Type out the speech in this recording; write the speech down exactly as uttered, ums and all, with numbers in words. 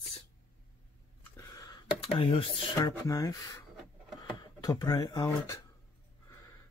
I used sharp knife to pry out.